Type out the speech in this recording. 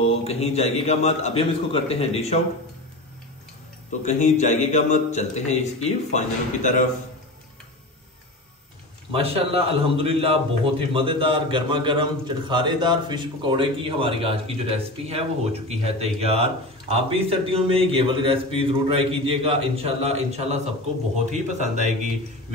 तो कहीं जाइएगा मत, अभी हम इसको करते हैं डिश आउट, तो कहीं जाइएगा मत, चलते हैं इसकी फाइनल की तरफ। माशाल्लाह अल्हम्दुलिल्लाह बहुत ही मज़ेदार गर्मा गर्म चटखारेदार फिश पकौड़े की हमारी आज की जो रेसिपी है वो हो चुकी है तैयार। आप भी सर्दियों में ये वाली रेसिपी ज़रूर ट्राई कीजिएगा, इंशाल्लाह इंशाल्लाह सबको बहुत ही पसंद आएगी।